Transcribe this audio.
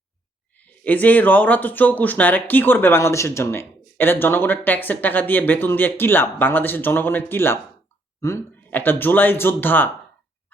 এই যে এই রওরা তো চৌকুশ না, এরা কি করবে বাংলাদেশের জন্য? এদের জনগণের ট্যাক্সের টাকা দিয়ে বেতন দিয়ে কি লাভ? বাংলাদেশের জনগণের কি লাভ? একটা জুলাই যোদ্ধা।